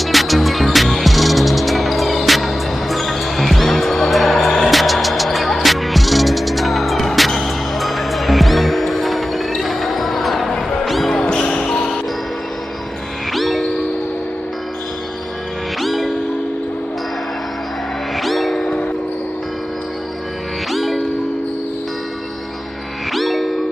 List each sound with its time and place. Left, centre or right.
0.0 s music: centre
11.1 s basketball bounce: centre
13.3 s music: centre
15.8 s music: centre
18.1 s music: centre
20.7 s music: centre
23.1 s music: centre